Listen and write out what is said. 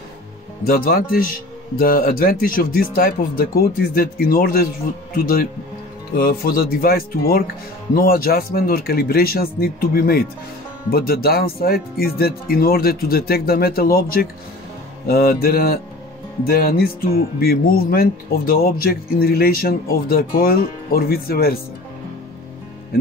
The advantage of this type of the code is that in order for the device to work, no adjustment or calibrations need to be made. But the downside is that in order to detect the metal object, there needs to be movement of the object in relation of the coil or vice versa.